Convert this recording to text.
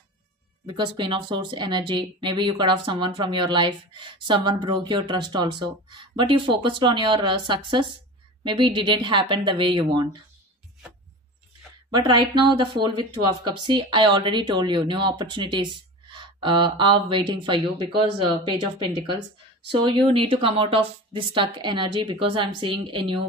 Because Queen of Swords energy, maybe you cut off someone from your life, someone broke your trust also. But you focused on your success. Maybe it didn't happen the way you want. But right now, the Fool with Two of Cups, see, I already told you, new opportunities are waiting for you because Page of Pentacles. So you need to come out of this stuck energy because I'm seeing a new